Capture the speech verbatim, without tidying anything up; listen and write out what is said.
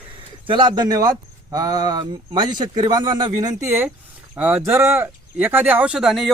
चला, धन्यवाद. अं, माझी शेतकरी बांधवांना विनंती आहे, अं, जर एखाद्या औषधाने.